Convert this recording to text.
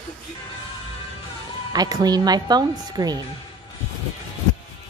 I clean my phone screen.